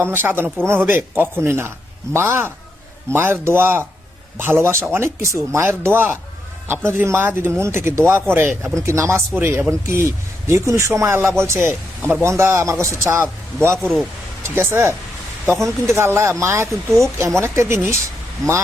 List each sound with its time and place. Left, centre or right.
0.0 s a man's voice: right